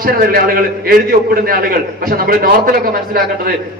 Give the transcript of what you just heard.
സാക്ഷരതയുള്ള ആളുകൾ, എഴുതി ഒപ്പിടുന്ന ആളുകൾ. പക്ഷെ നമ്മൾ നോർത്തിലൊക്കെ മനസ്സിലാക്കേണ്ടത്,